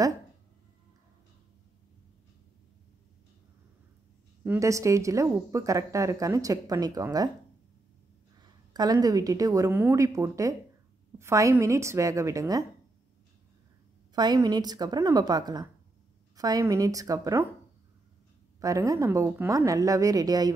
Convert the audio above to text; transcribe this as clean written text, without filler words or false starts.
இந்த ஸ்டேஜில் உப்பு கரெக்டாக இருக்கான்னு செக் பண்ணிக்கோங்க. கலந்து விட்டுட்டு ஒரு மூடி போட்டு 5 மினிட்ஸ் வேக விடுங்க. 5 மினிட்ஸ்க்கு அப்புறம் நம்ம பார்க்கலாம். 5 மினிட்ஸ்க்கு அப்புறம் பாருங்கள், நம்ம உப்புமா நல்லாவே ரெடியாகி.